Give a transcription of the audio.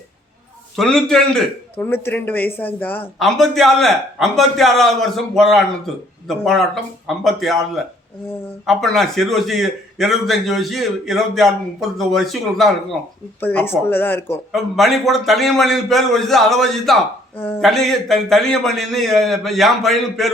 92. 92 வயசாகுதா? 56ல், 56ஆவது வருஷம் போராடினது இந்த போராட்டம் 56ல். அப்போ நான் சிறு வயசு, 25 வயசு, 26, 30 வருஷத்துக்குள்ள தான் இருக்கும். 30 வயசுக்குள்ளதான் இருக்கும். மணி கூட தனிய மணின்னு பேர் வச்சு, அதை வச்சு தான் தனிய மணின்னு என் பையனு பேர்.